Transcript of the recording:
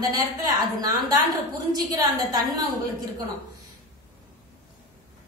நேரத்துல அது நான் தான் புரிஞ்சிக்கிற அந்த தன்மை உங்களுக்கு இருக்கணும்.